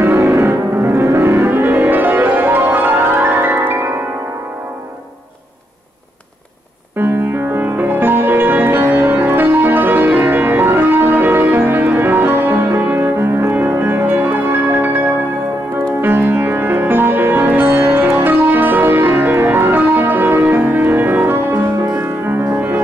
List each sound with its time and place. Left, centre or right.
0.0 s music: right
7.0 s music: right